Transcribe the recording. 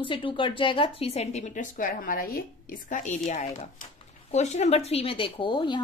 से 2 कट जाएगा, 3 centimetre square हमारा ये इसका एरिया आएगा। क्वेश्चन नंबर 3 में देखो, यहाँ।